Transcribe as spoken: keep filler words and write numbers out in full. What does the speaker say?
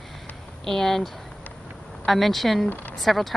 And I mentioned several times.